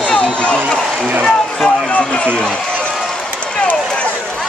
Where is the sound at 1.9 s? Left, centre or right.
Left.